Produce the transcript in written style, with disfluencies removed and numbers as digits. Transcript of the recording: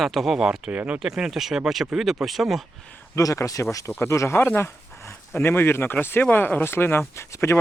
Того вартує. Ну, як мінімум, те, що я бачу по відео, по всьому, дуже красива штука, дуже гарна, неймовірно красива рослина. Сподіваюся,